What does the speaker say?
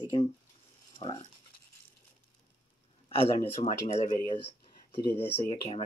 They can, hold on. I learned this from watching other videos to do this so your camera.